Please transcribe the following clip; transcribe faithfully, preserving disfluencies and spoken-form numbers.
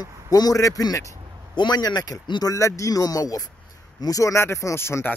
Wo mu repineti wo ma ñanna kel ntol la diino ma wofo. Muso naate faŋo sonta.